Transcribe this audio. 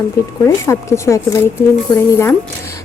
Complete করে সব কিছু একেবারে ক্লিন করে নিলাম।